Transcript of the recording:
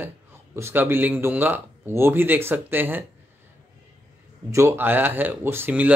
उसका भी लिंक दूंगा, वो भी देख सकते हैं। जो आया है वो सिमिलर।